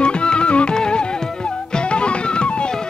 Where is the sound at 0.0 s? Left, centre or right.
Left.